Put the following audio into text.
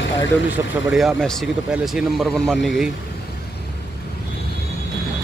आइडोली सबसे बढ़िया, मैसी की तो पहले से ही नंबर 1 मानी गई।